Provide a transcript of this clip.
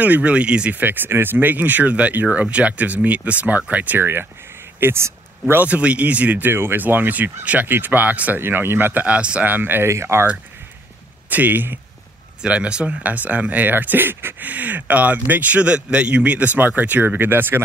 Really, really easy fix, and it's making sure that your objectives meet the SMART criteria. It's relatively easy to do as long as you check each box. You know, you met the SMART. Did I miss one? SMART. Make sure that you meet the SMART criteria, because that's going to